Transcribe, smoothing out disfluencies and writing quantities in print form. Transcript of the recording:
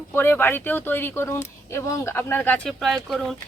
করে বাড়িতেও তৈরি করুন এবং আপনার গাছে প্রয়োগ করুন।